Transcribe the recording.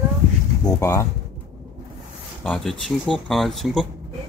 뭐 봐? 아, 저 친구? 강아지 친구?